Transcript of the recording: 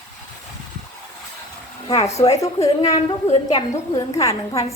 ค่ะ สวยทุกผืนงามทุกผืนแจ่มทุกผืนค่ะ